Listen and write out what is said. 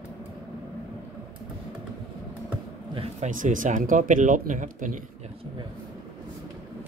ไฟสื่อสารก็เป็นลบนะครับตัวนี้เดี๋ยว